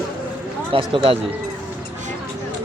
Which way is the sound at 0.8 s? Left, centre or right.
Right.